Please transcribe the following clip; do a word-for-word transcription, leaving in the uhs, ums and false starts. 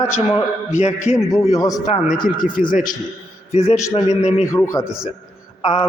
Бачимо, в яким був його стан, не тільки фізичний. Фізично він не міг рухатися. Але